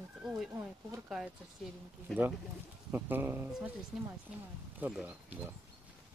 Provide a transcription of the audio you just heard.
Ой, ой, кувыркается серенький. Да? Смотри, снимай, снимай. Да.